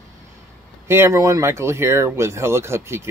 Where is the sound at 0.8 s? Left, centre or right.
Right.